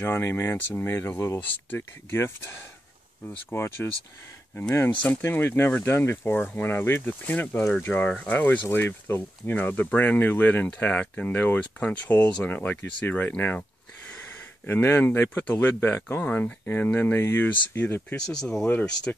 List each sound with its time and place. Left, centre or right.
0.1 s speech: left
8.6 s speech: left
13.4 s a sound: left
14.7 s speech: left
18.1 s speech: centre
19.1 s speech: left